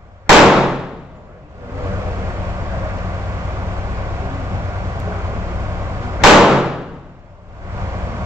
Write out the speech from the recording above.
(no speech)